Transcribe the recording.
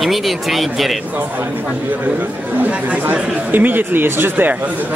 Immediately get it. Immediately, it's just there.